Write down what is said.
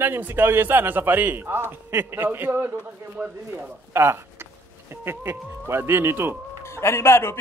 Nanyi msikawie sana safari hii. Ah, na ujua wewe ndio utakayemwadhinia baba. Ah. Kwa dini tu. Yaani bado.